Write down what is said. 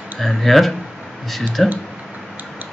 And here this is the